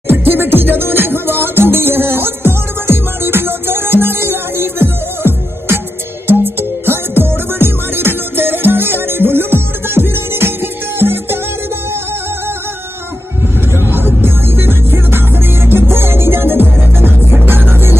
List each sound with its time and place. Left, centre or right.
0.1 s music: right
13.7 s music: right